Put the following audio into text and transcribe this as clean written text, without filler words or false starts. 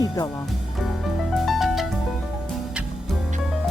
Обідала.